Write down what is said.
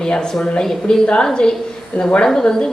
முடியாத சூழ்நிலை. எப்படி இருந்தாலும் சரி, இந்த உடம்பு வந்து.